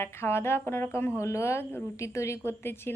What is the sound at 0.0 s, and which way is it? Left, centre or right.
A woman's voice, left.